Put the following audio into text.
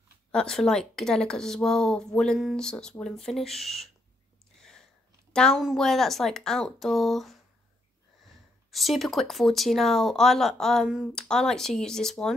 That's for like delicates as well, of woolens, that's woolen finish. Downwear, that's like outdoor. Super quick 14 out. I like to use this one.